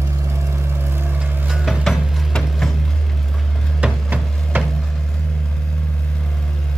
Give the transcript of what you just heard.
(no speech)